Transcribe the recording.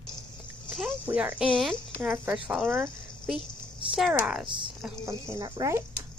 Okay, we are in, and our first follower will be Sarah's. I hope I'm saying that right.